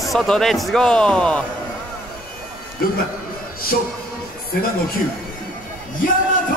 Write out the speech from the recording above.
外 Let's go。 6番ショート背番号9大和。